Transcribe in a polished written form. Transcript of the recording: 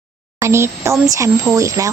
วันนี้ต้มแชมพูอีกแล้ว